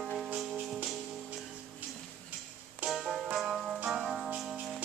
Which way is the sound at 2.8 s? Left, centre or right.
Centre.